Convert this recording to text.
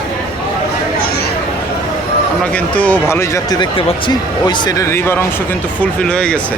আমরা কিন্তু ভালোই যাত্রী দেখতে পাচ্ছি। ওই সাইডের রিভার অংশ কিন্তু ফুলফিল হয়ে গেছে।